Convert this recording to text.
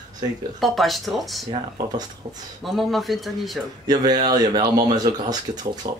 Zeker. Papa is trots. Ja, papa is trots. Maar mama vindt dat niet zo. Jawel, jawel. Mama is ook hartstikke trots op.